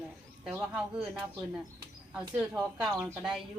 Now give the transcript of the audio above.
แต่ว่าเฮาเฮือนะเพิ่นน่ะเอาเสื้อทอเก่าก็ได้อยู่